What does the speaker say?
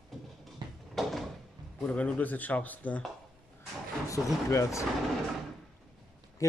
Bruder, wenn du das jetzt schaffst, ne? So rückwärts.